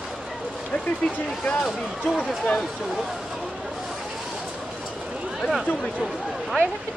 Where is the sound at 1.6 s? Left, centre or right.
Centre.